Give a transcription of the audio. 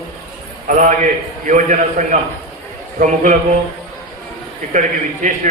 అలాగే యువజన సంఘం ప్రముఖులకు, ఇక్కడికి విచ్చేసిన.